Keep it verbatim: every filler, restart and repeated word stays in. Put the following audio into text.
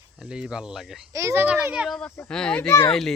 এলেই ভাল লাগে। এই জায়গাটা নীরব আছে। হ্যাঁ, এদিকে আইলে।